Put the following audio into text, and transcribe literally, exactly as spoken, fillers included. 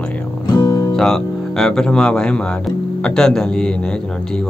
လိုက်ရအောင်နော်။ဆိုတော့အဲပထမပိုင်းမှာအတက်တန်လေးတွေနဲ့ကျွန်တော်ဒီ